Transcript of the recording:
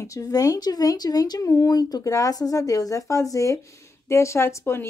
Vende, vende, vende muito, graças a Deus. É fazer, deixar disponível.